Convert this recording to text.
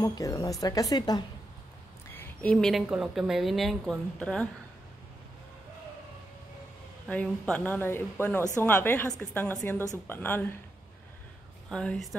Cómo quedó nuestra casita. Y miren con lo que me vine a encontrar. Hay un panal ahí. Bueno, son abejas que están haciendo su panal. Ahí está.